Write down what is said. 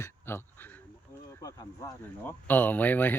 ဢေႃႈ။ ပေႃးၶၢမ်ႇဝႃႈၼႆၼေႃႈ။ ဢေႃႈ မႂ်ႇ မႂ်ႇ